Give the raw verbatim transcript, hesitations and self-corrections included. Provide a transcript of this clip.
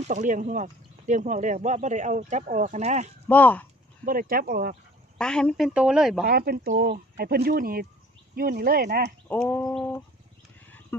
ต้องเลี้ยงหวกเลี้ยงหวกแล้วบ่บ่ได้เอาจับออกอะนะ บ่ บ่ได้จับออก ปลาให้มันเป็นโตเลยบ่ ปลาเป็นโตให้เพิ่นอยู่นี่อยู่นี่เลยนะ โอ้